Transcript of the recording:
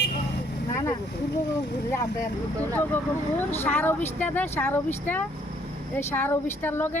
না না, পূর্ব গোকুলপুর সার অফিসটা দেয়, সার অফিসটা, এই সার অফিসটার লগে।